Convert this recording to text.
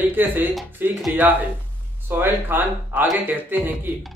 तरीके से सीख लिया है। सोहेल खान आगे कहते हैं कि।